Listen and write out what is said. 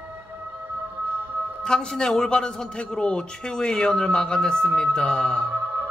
당신의 올바른 선택으로 최후의 예언을 막아냈습니다.